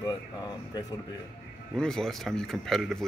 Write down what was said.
But grateful to be here. When was the last time you competitively